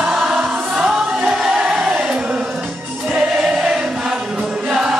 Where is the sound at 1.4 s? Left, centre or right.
Right.